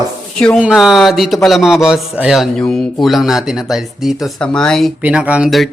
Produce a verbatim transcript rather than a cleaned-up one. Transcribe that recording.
Yung ah, dito pala mga boss, ayan, yung kulang natin na tiles dito sa may pinakang dirt.